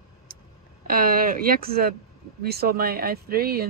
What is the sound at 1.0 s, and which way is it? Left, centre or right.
A woman's voice, right.